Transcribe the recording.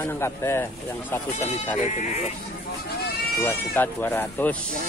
Nang kabeh yang satu semi Garut ini, Bos. 2.200.000.